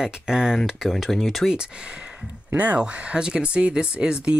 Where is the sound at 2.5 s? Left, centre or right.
Right.